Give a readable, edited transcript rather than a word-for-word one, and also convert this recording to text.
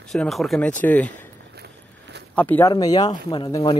Será mejor que me eche a pirarme ya. Bueno, tengo